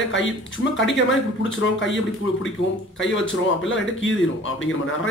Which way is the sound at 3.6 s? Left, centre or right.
Left.